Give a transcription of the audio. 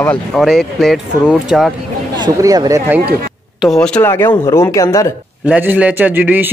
और एक plate fruit चाट। शुक्रिया वीरे, thank you. तो हॉस्टल आ गया हूँ, रूम के अंदर लेजिस्लेचर, जुडिशरी।